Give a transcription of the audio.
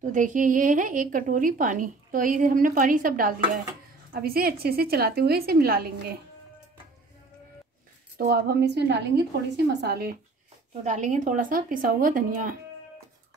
तो देखिए ये है एक कटोरी पानी। तो ये हमने पानी सब डाल दिया है। अब इसे अच्छे से चलाते हुए इसे मिला लेंगे। तो अब हम इसमें डालेंगे थोड़े से मसाले। तो डालेंगे थोड़ा सा पिसा हुआ धनिया।